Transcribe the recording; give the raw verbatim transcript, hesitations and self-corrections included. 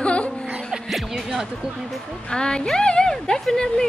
You know how to cook me before? Uh, yeah, yeah, definitely.